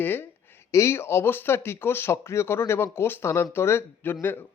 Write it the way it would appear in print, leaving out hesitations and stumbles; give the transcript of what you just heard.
এই অবস্থা টি কোষ সক্রিয়করণ এবং কোষ স্থানান্তরের জন্য।